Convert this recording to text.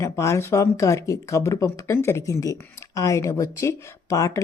బాలస్వామి గారికి కబురు పంపటం జరిగింది. ఆయన వచ్చి పాటలు.